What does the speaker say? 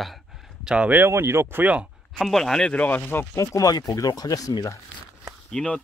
자, 외형은 이렇고요. 한번 안에 들어가서 꼼꼼하게 보도록 하겠습니다. 이너.